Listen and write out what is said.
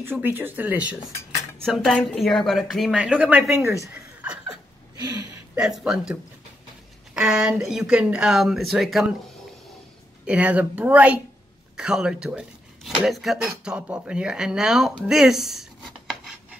Beetroot's delicious. Sometimes here I've got to clean my, look at my fingers. That's fun too. And you can, so it has a bright color to it. So let's cut this top off in here. And now this